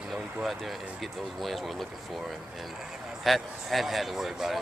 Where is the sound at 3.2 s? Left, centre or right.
Centre.